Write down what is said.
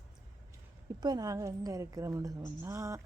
இப்போ நாங்கள் எங்கே இருக்கிறோம்னு சொன்னால்,